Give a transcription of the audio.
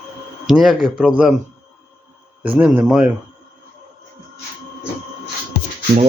Ніяких проблем з ним не маю.